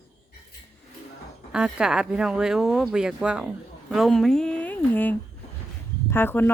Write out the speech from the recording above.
อากาศพี่น้องเอ้ยโอ้บ่อยากเว้าลมแฮงแฮง พาคน